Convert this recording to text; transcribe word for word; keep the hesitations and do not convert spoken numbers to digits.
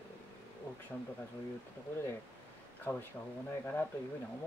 オークションとかそういったところで買うしか方法ないかなというふうに思